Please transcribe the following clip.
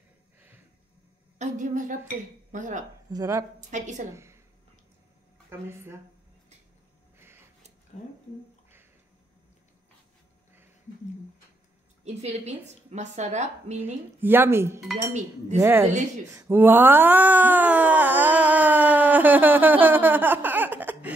Ay, di masarap eh. Masarap. Masarap. Kahit isa lang. Tamis na. In Philippines, masarap meaning Yummy. Yummy. This is delicious. Wow!